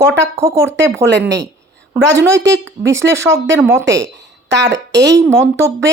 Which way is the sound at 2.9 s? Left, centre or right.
Centre.